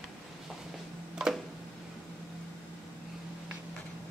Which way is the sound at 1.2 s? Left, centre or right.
Centre.